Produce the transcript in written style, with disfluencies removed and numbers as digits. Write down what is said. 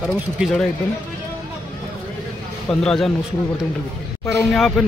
सूखी जड़ है एकदम, 15,900 रुपये प्रति क्विंटल बिकी। पर यहाँ पे।